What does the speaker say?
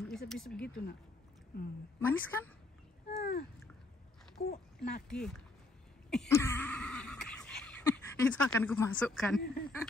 Isep-isep gitu, Nak. Manis kan? Ah, ku nagih. Itu akan kumasukkan.